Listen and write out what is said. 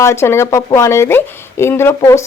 శనగపప్పు అనేది ఇందులో.